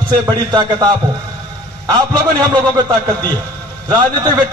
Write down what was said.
सबसे बड़ी ताकत आप हो। आप लोगों ने हम लोगों को ताकत दी है। राजनीतिक।